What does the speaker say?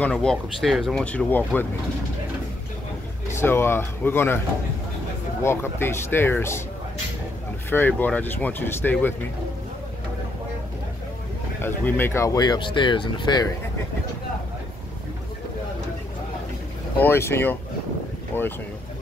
Gonna walk upstairs. I want you to walk with me. So we're gonna walk up these stairs on the ferry boat. I just want you to stay with me as we make our way upstairs in the ferry. Oi, senor. Oi, senor.